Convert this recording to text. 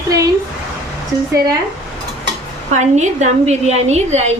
Friends చూసారా, పన్నీర్ దమ్ బిర్యానీ.